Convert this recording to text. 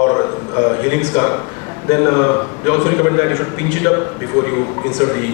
Or healing scar. Then they also recommend that you should pinch it up before you insert the